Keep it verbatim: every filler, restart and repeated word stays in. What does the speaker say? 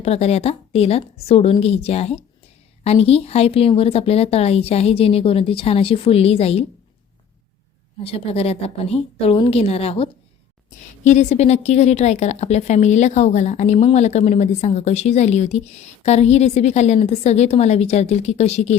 प्रकारे आता तेलात सोडून घ्यायची आहे आणि ही हाय फ्लेमवरच आपल्याला तळायची आहे, जेणेकरून ती छान अशी फुलली जाईल. अशा प्रकारे आता आपण हे तळून घेणार आहोत. ही रेसिपी नक्की घरी ट्राय करा, आपल्या फॅमिलीला खाऊ घाला आणि मग मला कमेंटमध्ये सांगा कशी झाली होती, कारण ही रेसिपी खाल्ल्यानंतर सगळे तुम्हाला विचारतील की कशी केली.